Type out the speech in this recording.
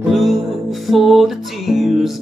Blue for the tears.